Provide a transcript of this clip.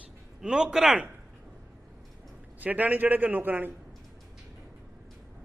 નોકરાણી. શેઠાણી ચડે કે નોકરાણી?